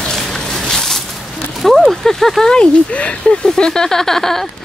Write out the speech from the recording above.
Oh, hi.